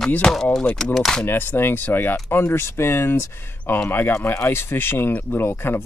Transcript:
These are all like little finesse things. So I got underspins. I got my ice fishing little kind of